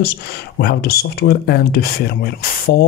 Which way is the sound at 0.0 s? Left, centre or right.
Left.